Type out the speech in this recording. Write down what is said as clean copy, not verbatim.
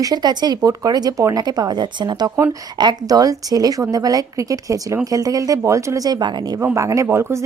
পুলিশের কাছে রিপোর্ট করে যে পর্ণাকে পাওয়া যাচ্ছে না। তখন এক দল ছেলে সন্ধ্যাবেলায় ক্রিকেট খেলছিল এবং খেলতে খেলতে বল চলে যায় বাগানে এবং বাগানে বল খুঁজতে।